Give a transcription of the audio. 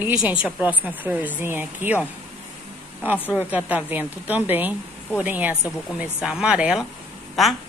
E, gente, a próxima florzinha aqui, ó. É uma flor catavento também. Porém, essa eu vou começar amarela, tá?